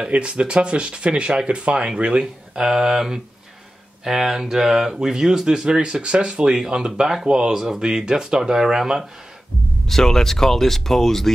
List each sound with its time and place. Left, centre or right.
0.0 s speech: right
9.8 s speech: centre